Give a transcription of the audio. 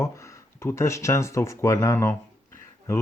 Tu też często wkładano.